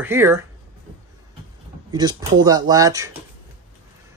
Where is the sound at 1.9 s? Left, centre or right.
Centre.